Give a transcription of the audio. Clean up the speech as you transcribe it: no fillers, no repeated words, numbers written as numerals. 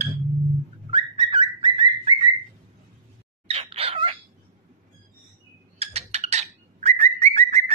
(no speech)